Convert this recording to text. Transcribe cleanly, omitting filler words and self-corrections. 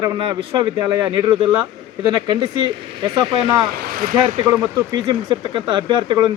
ವಿಶ್ವವಿದ್ಯಾಲಯ ನೀಡಿರುವುದಿಲ್ಲ. ಇದನ್ನು ಖಂಡಿಸಿ ಎಸ್ಎಫ್ಐನ ವಿದ್ಯಾರ್ಥಿಗಳು ಮತ್ತು ಪಿಜಿ ಮುಗಿಸಿರ್ತಕ್ಕಂಥ ಅಭ್ಯರ್ಥಿಗಳು.